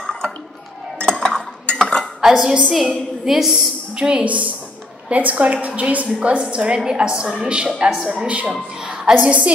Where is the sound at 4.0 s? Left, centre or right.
Right.